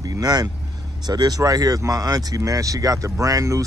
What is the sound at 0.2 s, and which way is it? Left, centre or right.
Speech, right.